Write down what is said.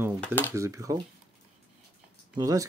Новые батарейки запихал. Ну, знаете,